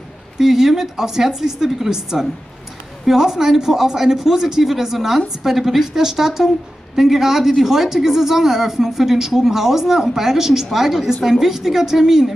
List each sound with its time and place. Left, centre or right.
0.4 s speech: centre